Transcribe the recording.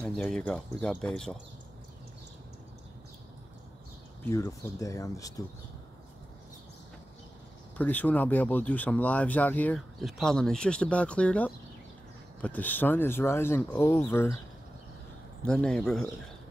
And there you go, we got basil. Beautiful day on the stoop. Pretty soon I'll be able to do some lives out here. This pollen is just about cleared up, but the sun is rising over the neighborhood.